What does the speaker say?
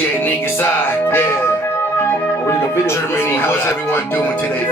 Nigga side, yeah. Germany, how's everyone doing today?